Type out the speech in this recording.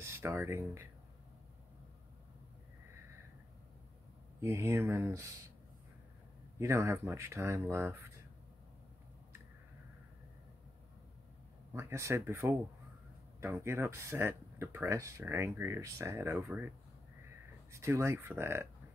Starting. You humans, you don't have much time left. Like I said before, don't get upset, depressed, or angry or sad over it. It's too late for that.